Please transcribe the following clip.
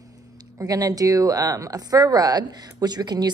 We're gonna do a fur rug, which we can use.